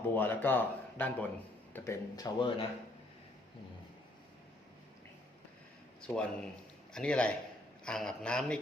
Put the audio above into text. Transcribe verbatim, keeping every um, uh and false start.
บัวแล้วก็ด้านบนจะเป็น shower นะ อืม ส่วนอันนี้อะไร อ่างอาบน้ำนี่